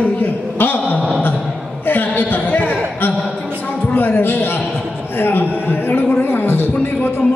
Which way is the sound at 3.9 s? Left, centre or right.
Left.